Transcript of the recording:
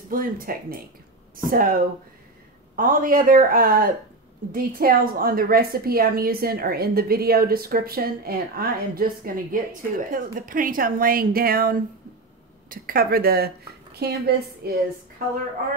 Bloom technique. So all the other details on the recipe I'm using are in the video description, and I am just going to get to it. The paint I'm laying down to cover the canvas is ColourArte.